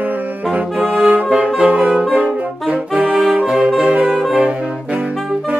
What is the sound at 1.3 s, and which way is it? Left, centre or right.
Saxophone, centre.